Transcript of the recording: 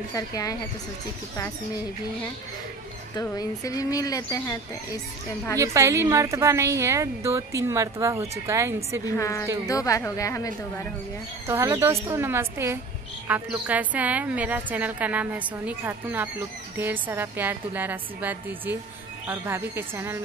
करके आए हैं तो सोचे कि पास में ये भी हैं तो इनसे भी मिल लेते हैं। तो इस भाभी ये पहली मर्तबा नहीं है, 2-3 मर्तबा हो चुका है इनसे भी मिलते हुए। 2 बार हो गया, हमें 2 बार हो गया। तो हेलो दोस्तों, नमस्ते, आप लोग कैसे हैं? मेरा चैनल का नाम है सोनी खातून। आप लोग ढेर सारा प्यार दुलार आशीर्वाद दीजिए और भाभी के चैनल।